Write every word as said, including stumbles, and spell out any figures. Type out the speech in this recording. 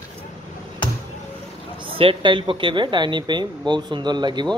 Set tile ପକାଇବେ dining ପାଇଁ, ବହୁତ ସୁନ୍ଦର ଲାଗିବ।